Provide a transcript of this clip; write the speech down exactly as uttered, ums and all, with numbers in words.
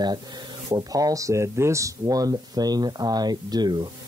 Where Paul said, "This one thing I do."